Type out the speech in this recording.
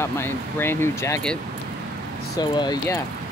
Got my brand new jacket. So, yeah.